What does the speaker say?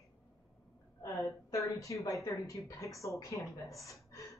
a 32 by 32 pixel canvas.